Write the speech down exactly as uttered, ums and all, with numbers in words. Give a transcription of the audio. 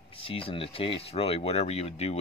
Season to taste, really, whatever you would do.